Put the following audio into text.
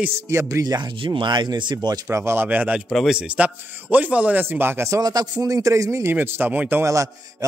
Ia brilhar demais nesse bote, pra falar a verdade pra vocês, tá? Hoje o valor dessa embarcação, ela tá com fundo em 3 milímetros, tá bom? Então ela